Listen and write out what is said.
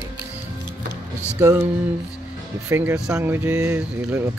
Your scones, your finger sandwiches, your little